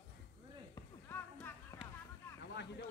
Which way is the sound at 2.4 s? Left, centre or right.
Left.